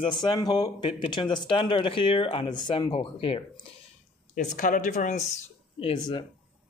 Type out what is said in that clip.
The sample between the standard here and the sample here. Its color difference is.